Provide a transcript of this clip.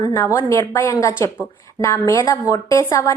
నిర్భయంగా చెప్పు. నా మీద ఒట్టేశావని.